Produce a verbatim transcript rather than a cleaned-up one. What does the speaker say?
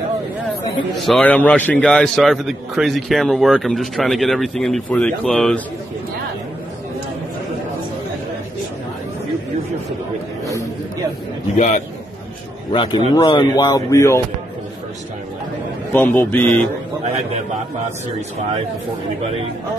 Sorry I'm rushing, guys. Sorry for the crazy camera work. I'm just trying to get everything in before they close. You're here for the Whitney, right? Yeah. You got Rack and Run, Wild Wheel, For the first time, Bumblebee. I had that BotBot Series five before anybody.